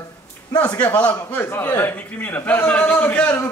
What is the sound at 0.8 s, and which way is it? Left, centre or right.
Speech, centre.